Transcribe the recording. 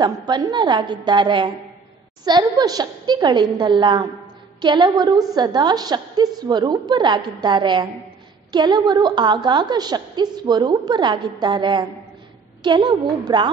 ಸಂಪನ್ನರಾಗಿದ್ದಾರೆ. ಸರ್ವಶಕ್ತಿಗಳಿಂದಲ್ಲ. ಕೆಲವರು ಸದಾ ಶಕ್ತಿ ಸ್ವರೂಪರಾಗಿದ್ದಾರೆ, ಕೆಲವರು ಆಗಾಗ ಶಕ್ತಿ ಸ್ವರೂಪರಾಗಿದ್ದಾರೆ. ಕೆಲವು.